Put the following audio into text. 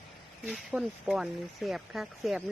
มีคนป้อนนี่แซ่บคักแซ่บ